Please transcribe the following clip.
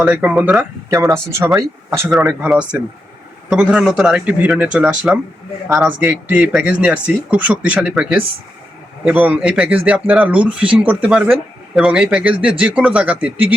আলাইকুম বন্ধুরা, কেমন আছেন সবাই? আশা করি অনেক ভালো আছেন। তো বন্ধুরা, নতুন আরেকটি ভিডিও নিয়ে চলে আসলাম। আর আজকে একটি প্যাকেজ নিয়ে আসছি, খুব শক্তিশালী প্যাকেজ। এবং এই প্যাকেজ দিয়ে আপনারা লুর ফিশিং করতে পারবেন এবং এই প্যাকেজ দিয়ে যে কোনো জায়গাতে টিকিট।